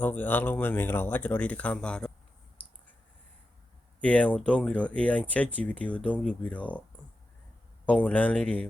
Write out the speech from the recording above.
ဟုတ်ကဲ့အားလုံးပဲမင်္ဂလာပါ။ကျွန်တော်ဒီတစ်ခါမှာတော့ AI ကိုသုံးပြီးတော့ AI ChatGPT ကိုသုံးပြုပြီးတော့ပုံလန်းလေးတွေ။